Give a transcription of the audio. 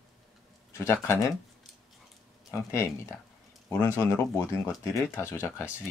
조작하는 형태입니다. 오른손으로 모든 것들을 다 조작할 수